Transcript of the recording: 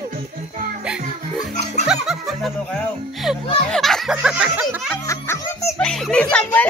Ni Samuel.